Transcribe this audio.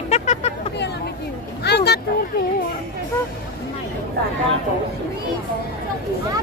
Angkat.